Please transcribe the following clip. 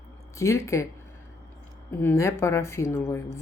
Тільки не парафіновою.